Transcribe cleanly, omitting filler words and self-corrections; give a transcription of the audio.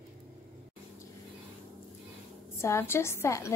So I've just set